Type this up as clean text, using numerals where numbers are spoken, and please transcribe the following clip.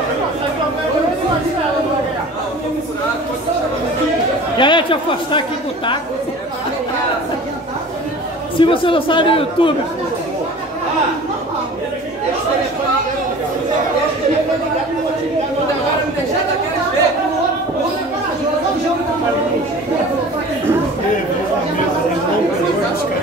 Já ia te afastar aqui com o taco. Se você não sai no YouTube.